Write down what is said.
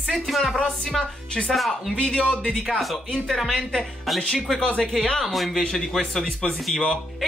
Settimana prossima ci sarà un video dedicato interamente alle 5 cose che amo invece di questo dispositivo. E